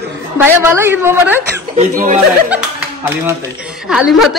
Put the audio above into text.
ভাইয়া বলো ঈদ মোবারক। ঈদ মোবারক। হালিমাতে। হালিমাতে।